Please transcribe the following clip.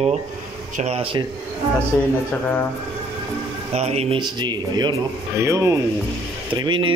Tsaka asin at saka MSG. Ayun, no? Ayun. 3 minutes.